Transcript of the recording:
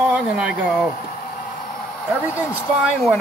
And I go, everything's fine when